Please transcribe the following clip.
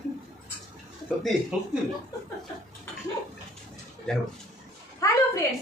সত্যি সত্যি। যাই হোক। Hello friends.